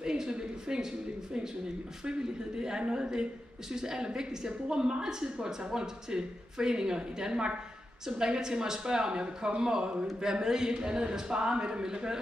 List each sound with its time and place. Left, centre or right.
0.0 s a woman's voice: centre